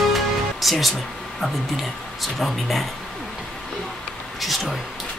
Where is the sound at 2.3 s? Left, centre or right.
Centre.